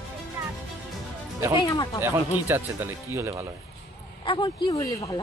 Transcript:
এখন এটাই আমার কথা। এখন কি চাচ্ছেন তাহলে, কি হলে ভালো হয়? এখন কি হলে ভালো?